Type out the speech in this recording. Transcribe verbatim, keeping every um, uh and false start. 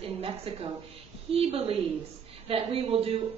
In Mexico. He believes that we will do.